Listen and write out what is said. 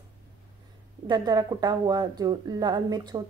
दरदरा कुटा हुआ जो लाल मिर्च।